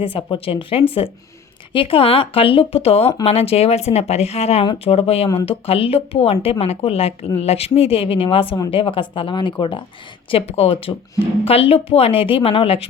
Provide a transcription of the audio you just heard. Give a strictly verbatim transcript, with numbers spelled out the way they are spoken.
Support చేయండి friends. ఇక కల్లుప్పుతో మనం చేయవలసిన పరిహారం చూడబోయే ముందు, కల్లుప్పు అంటే మనకు లక్ష్మీదేవి నివాసం ఉండే ఒక స్థలం అని కూడా చెప్పుకోవచ్చు. కల్లుప్పు అనేది మనం లక్ష్మీ.